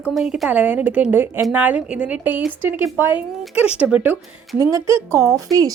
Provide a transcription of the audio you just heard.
നോക്കുമ്പോൾ എനിക്ക് തലവേദന എടുക്കുന്നുണ്ട്. എന്നാലും ഇതിന്റെ ടേസ്റ്റ് എനിക്ക് ഭയങ്കര ഇഷ്ടപ്പെട്ടു. നിങ്ങൾക്ക് കോഫി